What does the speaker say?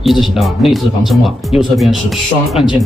一字形的内置防尘网，右侧边是双按键。